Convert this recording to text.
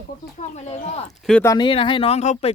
ครบทุกช่องไปเลยพ่อ คือตอนนี้นะให้น้องเขาไป